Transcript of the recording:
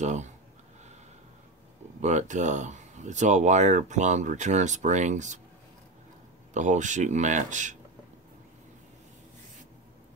So, but it's all wired, plumbed, return springs, the whole shooting match.